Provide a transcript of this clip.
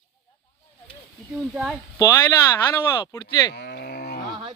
किती उंच आहे? पोहायला हा ना पुढचे. हा.